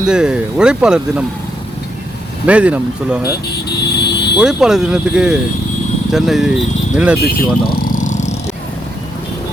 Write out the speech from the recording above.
வந்து உழைப்பாளர் தினம், மே தினம்னு சொல்லுவாங்க. உழைப்பாளர் தினத்துக்கு சென்னை மெரினா பீச்சுக்கு வந்தோம்.